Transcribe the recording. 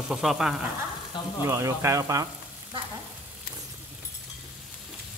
សសប៉ាយកកែវប៉ា ដាក់ទៅ។